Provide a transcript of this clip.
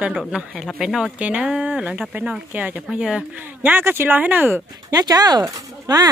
Rau nraum no es los peb noj ua ke na, los nrog peb noj ua ke cov phooj ywg. Nyab koj tsis los thiab na, nyab Tsawb, los.